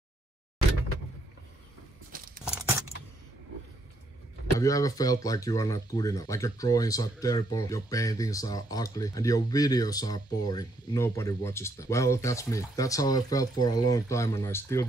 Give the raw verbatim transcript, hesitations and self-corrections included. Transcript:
Have you ever felt like you are not good enough? Like your drawings are terrible, your paintings are ugly, and your videos are boring? Nobody watches them. Well, that's me. That's how I felt for a long time, and I still